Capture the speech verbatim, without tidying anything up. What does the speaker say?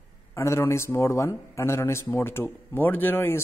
Another one is mode one, another one is mode two. Mode zero is